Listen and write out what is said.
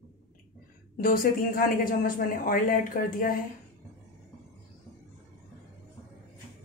2 से 3 खाने के चम्मच मैंने ऑयल ऐड कर दिया है।